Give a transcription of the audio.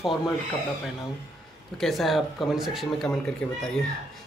Formal कपड़ा पहना हूँ, तो कैसा है आप कमेंट सेक्शन में कमेंट करके बताइए।